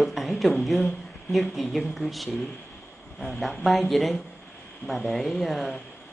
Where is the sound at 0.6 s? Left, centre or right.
Centre.